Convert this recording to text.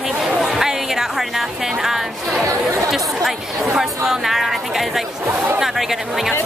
I didn't get out hard enough, and just like the course is a little narrow, and I think I was like not very good at moving out.